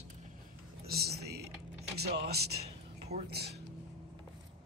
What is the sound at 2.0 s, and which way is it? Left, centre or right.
Speech, right.